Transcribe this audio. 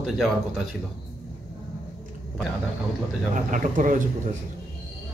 যাওয়ার কথা ছিল, আগরতলাতে যাওয়ার। আটক করা হয়েছে কোথায় স্যার?